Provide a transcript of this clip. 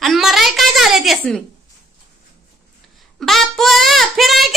आणि मराय काय झाले त्यासनी? बापू फिराय.